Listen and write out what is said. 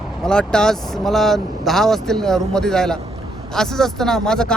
मला वाटतं आज मला 10 वाजतील रूममध्ये जायला. असंच असतं ना माझं काम.